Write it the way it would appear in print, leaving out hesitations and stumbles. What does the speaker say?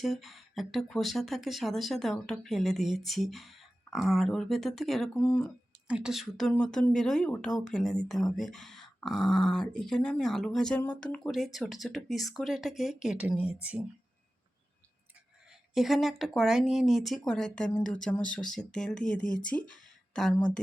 একটা খোসা থাকে সাদা সাদা, ওটা ফেলে দিয়েছি। আর ওর ভেতর থেকে এরকম একটা সুতোর মতন বেরোয়, ওটাও ফেলে দিতে হবে। আর এখানে আমি আলু ভাজার মতন করে ছোট ছোট পিস করে এটাকে কেটে নিয়েছি। এখানে একটা কড়াই নিয়ে নিয়েছি, কড়াইতে আমি 2 চামচ সর্ষের তেল দিয়ে দিয়েছি। তার মধ্যে।